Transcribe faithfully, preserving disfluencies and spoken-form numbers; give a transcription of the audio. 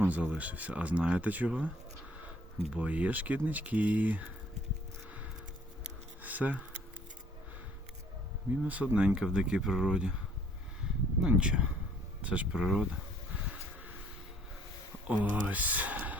Залишився. А знаєте чого? Бо є шкіднички. Все. Мінус одненька в дикій природі. Ну нічого, це ж природа. Ось.